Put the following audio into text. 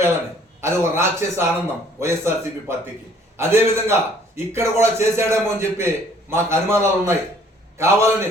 అది ఒక రాక్షస ఆనందం వైఎస్ఆర్సీపీ పార్టీకి. అదేవిధంగా ఇక్కడ కూడా చేశాడేమో అని చెప్పి మాకు అనుమానాలు ఉన్నాయి. కావాలని.